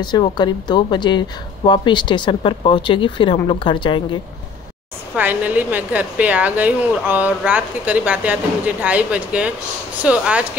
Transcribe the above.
से वो करीब 2 बजे वापी स्टेशन पर पहुंचेगी, फिर हम लोग घर जाएंगे। फाइनली मैं घर पे आ गई हूँ और रात के करीब आते आते मुझे 2:30 बज गए। सो आज के।